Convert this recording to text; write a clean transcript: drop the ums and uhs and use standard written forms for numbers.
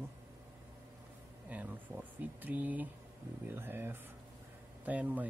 And for V3 we will have 10.